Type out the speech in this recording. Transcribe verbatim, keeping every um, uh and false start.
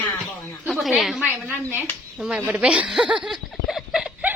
คือบ่แทงทำไมมันนั่นแน่ ทำไมบ่ได้ไป